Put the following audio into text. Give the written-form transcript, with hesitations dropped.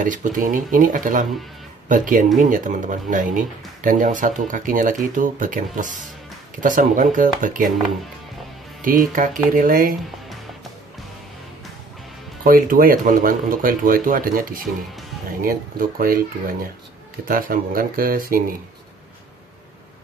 Garis putih ini adalah bagian min ya teman-teman. Nah ini, dan yang satu kakinya lagi itu bagian plus. Kita sambungkan ke bagian min di kaki relay koil 2 ya teman-teman. Untuk koil 2 itu adanya di sini. Nah ini untuk koil 2 nya kita sambungkan ke sini.